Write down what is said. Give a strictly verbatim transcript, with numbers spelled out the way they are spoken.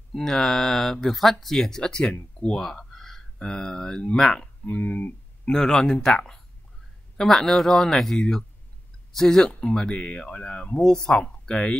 À, việc phát triển sự phát triển của uh, mạng neuron nhân tạo. Các mạng neuron này thì được xây dựng mà để gọi là mô phỏng cái.